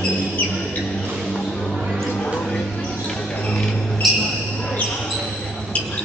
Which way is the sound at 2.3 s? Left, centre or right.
Centre.